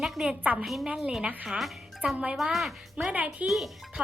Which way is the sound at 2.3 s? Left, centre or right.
Centre.